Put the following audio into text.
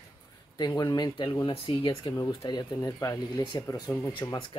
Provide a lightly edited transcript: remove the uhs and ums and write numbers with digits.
Tengo en mente algunas sillas que me gustaría tener para la iglesia, pero son mucho más caras.